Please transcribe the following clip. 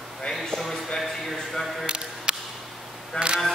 Right? You show respect to your instructor. Grandmaster.